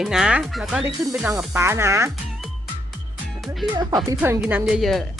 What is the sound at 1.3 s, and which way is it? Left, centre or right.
Speech, centre.